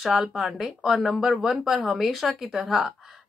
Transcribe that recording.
विशाल पांडे और नंबर 1 पर हमेशा की तरह।